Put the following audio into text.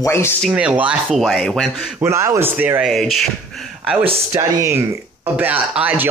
Wasting their life away. When I was their age, I was studying about ideology.